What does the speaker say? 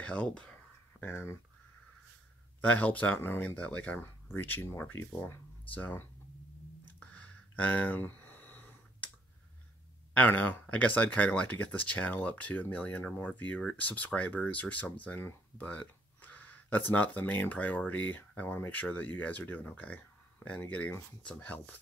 Help, and that helps out knowing that like I'm reaching more people. So, I don't know. I guess I'd kind of like to get this channel up to 1 million or more viewers, subscribers or something, but that's not the main priority. I want to make sure that you guys are doing okay and getting some help.